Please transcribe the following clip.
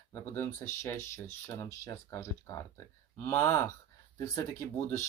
Ми подивимося ще щось, що нам ще скажуть карти. Маг! Ти все-таки будеш.